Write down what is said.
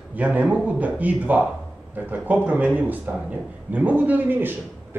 Ja ne mogu da I2, dakle, ko promenljivu stanje, ne mogu da eliminišem.